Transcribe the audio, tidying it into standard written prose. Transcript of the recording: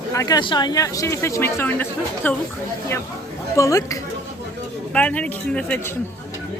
Arkadaşlar, ya şeyi seçmek zorundasınız. Tavuk ya balık. Ben her ikisini de seçtim.